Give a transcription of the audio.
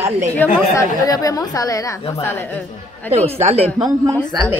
Yog Hmoob xav le na, Hmoob xav le. Tej xav le Hmoob, Hmoob xav le.